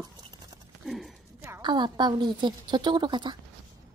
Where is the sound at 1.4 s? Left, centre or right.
Centre.